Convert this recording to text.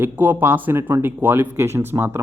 ఎక్కువ పాస్ అయినటువంటి క్వాలిఫికేషన్స్ మాత్రం.